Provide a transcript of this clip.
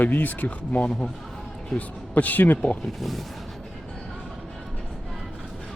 Аравійських манго. Тобто почти не пахнуть вони.